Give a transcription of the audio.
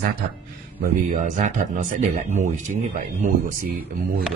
Da thật, bởi vì da thật nó sẽ để lại mùi, chính vì vậy mùi của.